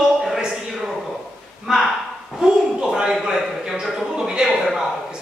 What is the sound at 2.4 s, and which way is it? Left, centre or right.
Speech, centre.